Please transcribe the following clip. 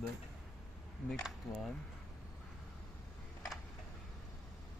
The next one.